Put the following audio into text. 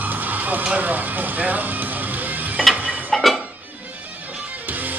Pull butter on, going down.